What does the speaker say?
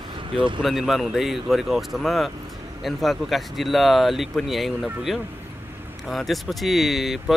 यो पुनर्निर्माण हुँदै गरेको अवस्थामा एन्फाको काशी जिल्ला लिग पनि यहीँ हुन पुग्यो। त्यसपछि।